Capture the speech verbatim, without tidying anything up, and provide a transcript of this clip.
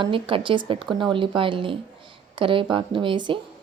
అన్నీ కట్ చేసి పెట్టుకున్న ఉల్లిపాయల్ని, కరివేపాకును వేసి.